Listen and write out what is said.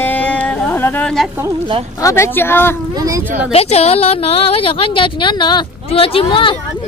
Nó nhát cũng là. Bé chờ lo nó, bé chờ con giờ nhớ nó, chùa chỉ mua.